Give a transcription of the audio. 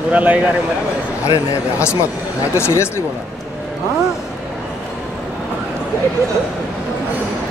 बुरा लगेगा रे मत. अरे नहीं भाई, हंस मत, मैं तो सीरियसली बोला. हाँ.